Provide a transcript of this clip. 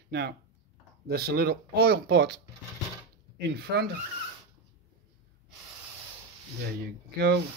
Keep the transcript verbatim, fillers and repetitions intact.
Now, there's a little oil pot in front. There you go.